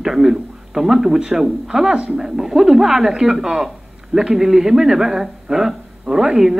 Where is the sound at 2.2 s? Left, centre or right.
Centre.